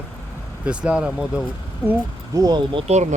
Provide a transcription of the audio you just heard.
Тесляра Model U, Dual мотор на